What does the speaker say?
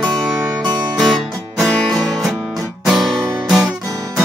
(no speech)